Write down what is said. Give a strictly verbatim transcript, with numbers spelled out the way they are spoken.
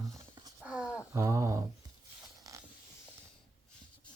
밥. 밥.